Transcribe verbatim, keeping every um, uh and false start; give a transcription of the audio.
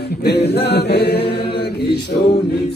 Welcher Berg ist da nix.